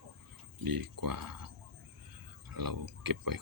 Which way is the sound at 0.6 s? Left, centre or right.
Right.